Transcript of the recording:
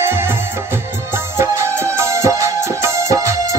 (no speech)